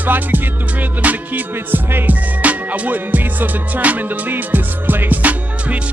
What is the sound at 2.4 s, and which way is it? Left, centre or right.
Music, right.